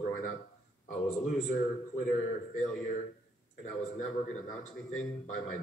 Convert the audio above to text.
Growing up, I was a loser, quitter, failure, and I was never going to amount to anything by my